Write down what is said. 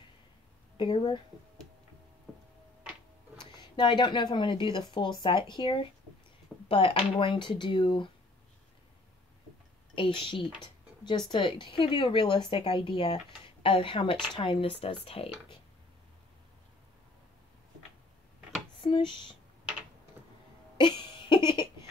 Bigger. Now I don't know if I'm going to do the full set here, but I'm going to do a sheet just to give you a realistic idea of how much time this does take. Smush.